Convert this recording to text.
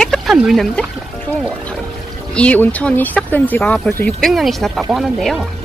깨끗한 물 냄새? 좋은 것 같아요. 이 온천이 시작된 지가 벌써 600년이 지났다고 하는데요.